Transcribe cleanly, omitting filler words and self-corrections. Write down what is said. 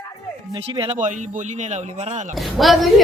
नशीब याला बोली नाही लावली, बरा आला.